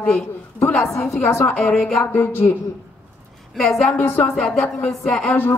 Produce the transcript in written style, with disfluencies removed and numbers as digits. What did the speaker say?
D'où la signification est regard de Dieu. Mes ambitions, c'est d'être médecin un jour.